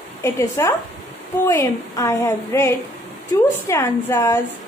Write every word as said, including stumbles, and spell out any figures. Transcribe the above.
It is a poem. I have read two stanzas.